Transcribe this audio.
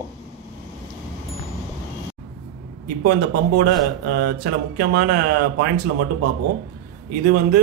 இப்போ இந்த பம்போட சில முக்கியமான பாயிண்ட்ஸில் மட்டும் பார்ப்போம். இது வந்து